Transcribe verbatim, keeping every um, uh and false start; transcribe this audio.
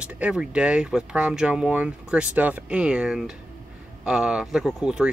Every day with Prime John one, Chris Stuff, and uh, Liquid Cool three.